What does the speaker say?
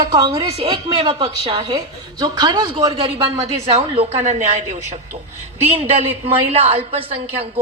काँग्रेस एकमेव पक्ष आहे जो खरंच गोरगरिबांमध्ये जाऊन लोकांना न्याय देऊ शकतो. दीन दलित, महिला, अल्पसंख्याक.